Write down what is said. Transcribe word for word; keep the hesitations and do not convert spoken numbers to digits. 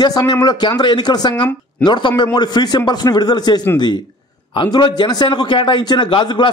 ఇదే సమయంలో కేంద్ర ఎన్నికల సంఘం నూట తొంభై మూడు ఫ్రీ సింబల్స్ ను విడుదల చేసింది. అందులో జనసేనకు కేటాయించిన గాజు గ్లాస్.